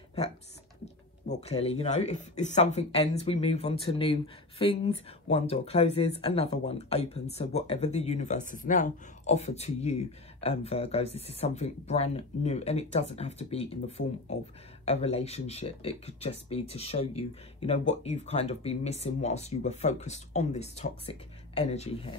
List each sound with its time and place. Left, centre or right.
1.3 s speech: left